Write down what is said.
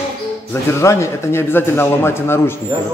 Задержание — это не обязательно ломать и наручники.